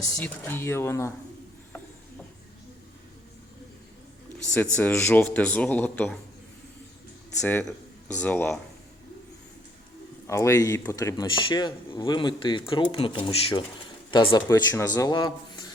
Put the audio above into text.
Сітки є вона. Все це жовте золото, це зола. Але її потрібно ще вимити крупно, тому що та запечена зола.